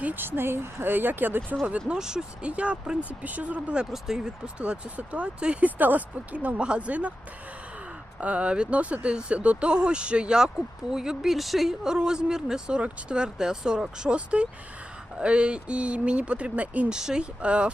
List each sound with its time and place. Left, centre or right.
0.0 s speech: right
1.9 s speech: centre
2.4 s speech: right
3.9 s speech: centre
4.6 s speech: right
8.2 s speech: right
16.9 s speech: centre